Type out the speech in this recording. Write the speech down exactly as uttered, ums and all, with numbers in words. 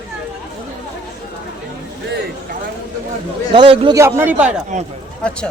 দাদা, এগুলো কি আপনারই পায়রা? আচ্ছা।